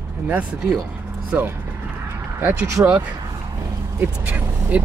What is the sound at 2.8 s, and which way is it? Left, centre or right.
Speech, right.